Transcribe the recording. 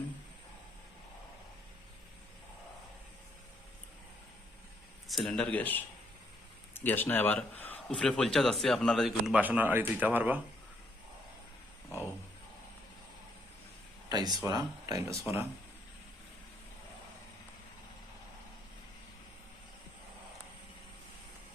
Cylinder gas, gas নাই, আবার উপরে ফলচাত আছে, আপনারা যে কোনো বাসন আড়ি দিতা পারবা। ও টাইলস করা, টাইলস করা।